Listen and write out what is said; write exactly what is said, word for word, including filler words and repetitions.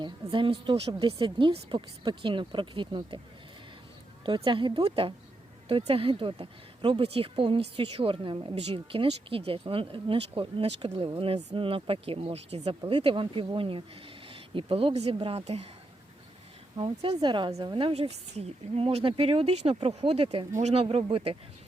Замість того, щоб десять днів спокійно проквітнути, то ця гидота, то ця гидота робить їх повністю чорними. Бджілки не шкідять, не шкідливо, вони навпаки можуть і запилити вам півонію, і пилок зібрати. А оця зараза, вона вже всі. Можна періодично проходити, можна обробити.